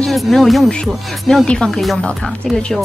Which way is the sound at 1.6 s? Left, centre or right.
Centre.